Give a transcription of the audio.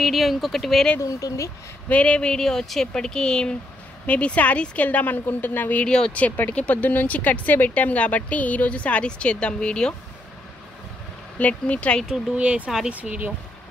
Video ఇంకొకటి వేరేది ఉంటుంది. వేరే వీడియో వచ్చేప్పటికి మేబీ శారీస్కి వెళ్దాం అనుకుంటున్న. వీడియో వచ్చేప్పటికి పొద్దున్నుంచి కట్సే పెట్టాం కాబట్టి ఈరోజు శారీస్ చేద్దాం video. Let me try to do a sarees video.